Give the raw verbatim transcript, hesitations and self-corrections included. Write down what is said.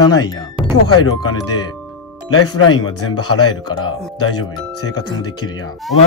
ないやん。今日入るお金でライフラインは全部払えるから大丈夫やん。生活もできるやん。お前。